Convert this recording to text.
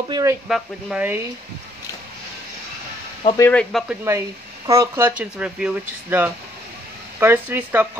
I'll be right back with my Carl Clutchens review, which is the Cars 3 Stock.